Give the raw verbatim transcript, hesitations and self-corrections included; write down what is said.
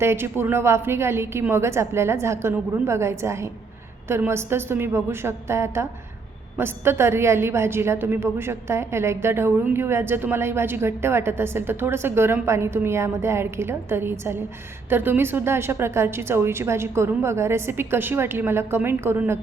तर याची पूर्ण वाफ निघाली की मगच आपल्याला झाकण उघडून बघायचं आहे. तर मस्तच तुम्ही बघू शकताय, आता मस्त तर्री आली भाजीला, तुम्ही बघू शकताय. याला एकदा ढवळून घेऊयात. जर तुम्हाला ही भाजी घट्ट वाटत असेल तर थोडंसं गरम पाणी तुम्ही यामध्ये ॲड केलं तरीही चालेल. तर तुम्हीसुद्धा अशा प्रकारची चवळीची भाजी करून बघा. रेसिपी कशी वाटली मला कमेंट करून नक्की.